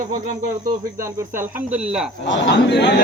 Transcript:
Programme করার তৌফিক দান করছে, আলহামদুলিল্লাহ।